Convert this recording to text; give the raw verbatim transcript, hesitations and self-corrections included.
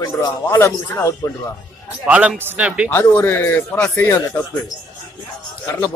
பண்ணிடுவாங்க. வால் அமுக்குச்சுன்னா அவுட் பண்ணிடுவாங்க. வால் அமுக்குச்சுன்னா எப்படி? அது ஒரு புறா செய்யும் அந்த தப்பு. கர்ண.